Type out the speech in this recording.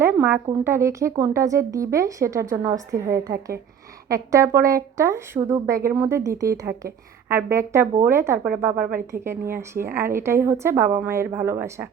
মা কোনটা রেখে কোনটা যে দিবে সেটার জন্য অস্থির হয়ে থাকে। একটার পরে একটা শুধু ব্যাগের মধ্যে দিতেই থাকে, আর ব্যাগটা ভরে তারপরে বাবার বাড়ি থেকে নিয়ে আসি। আর এটাই হচ্ছে বাবা মায়ের ভালোবাসা।